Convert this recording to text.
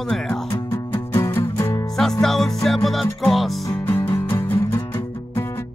Составы все под откос.